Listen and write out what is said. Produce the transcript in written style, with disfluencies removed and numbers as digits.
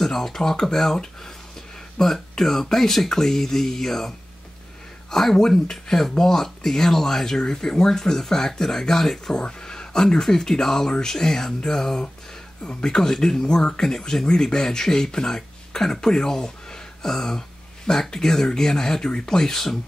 That I'll talk about. But basically, I wouldn't have bought the Analyzer if it weren't for the fact that I got it for under $50, and because it didn't work and it was in really bad shape, and I kind of put it all back together again. I had to replace some